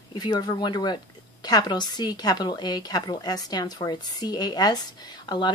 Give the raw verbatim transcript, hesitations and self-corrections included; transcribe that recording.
If you ever wonder what capital C, capital A, capital S stands for, it's C A S. A lot